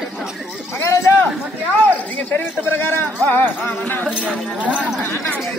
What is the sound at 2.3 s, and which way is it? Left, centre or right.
Speech, left.